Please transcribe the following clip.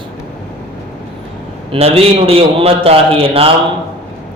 நபியினுடைய உம்மத்தாகிய நாம்.